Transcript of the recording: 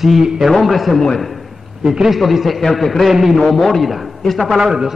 Si el hombre se muere y Cristo dice, el que cree en mí no morirá, esta palabra de Dios.